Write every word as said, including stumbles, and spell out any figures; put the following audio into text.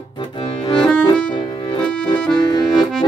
(no speech)